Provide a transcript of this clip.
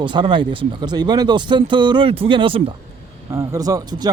살아나게 되었습니다. 그래서 이번에도 스텐트를 2개 넣었습니다. 그래서 죽지.